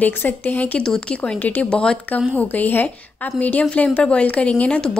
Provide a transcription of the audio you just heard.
देख सकते हैं कि दूध की क्वांटिटी बहुत कम हो गई है। आप मीडियम फ्लेम पर बॉईल करेंगे ना तो।